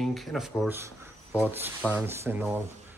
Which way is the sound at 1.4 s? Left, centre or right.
Right.